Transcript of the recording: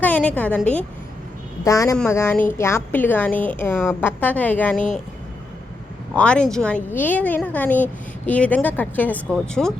కాయనే కాదండి, దానిమ్మ కానీ, యాపిల్ కానీ, బత్తాకాయ కానీ, ఆరెంజ్ కానీ ఏదైనా కానీ ఈ విధంగా కట్ చేసుకోవచ్చు.